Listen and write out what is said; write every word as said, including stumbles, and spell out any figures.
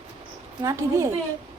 লাঠি দিয়ে।